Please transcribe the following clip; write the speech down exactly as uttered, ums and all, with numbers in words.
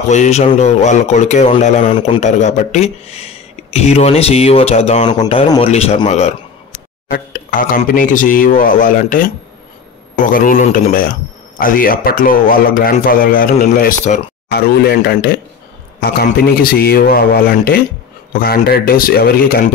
పొజిషన్లో వాళ్ళ కొడుకే ఉండాలని అనుకుంటారు కాబట్టి హీరోని సీఈఓ చేద్దాం అనుకుంటారు మురళీ శర్మ గారు. బట్ ఆ కంపెనీకి సీఈఓ అవ్వాలంటే ఒక రూల్ ఉంటుంది భయ్య. అది అప్పట్లో వాళ్ళ గ్రాండ్ ఫాదర్ గారు నిర్ణయిస్తారు. ఆ రూల్ ఏంటంటే ఆ కంపెనీకి సీఈఓ అవ్వాలంటే ఒక హండ్రెడ్ డేస్ ఎవరికి కనిపి.